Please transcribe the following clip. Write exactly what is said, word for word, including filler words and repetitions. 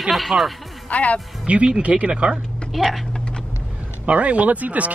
In a car. I have. You've eaten cake in a car? Yeah. All right, well, let's eat this.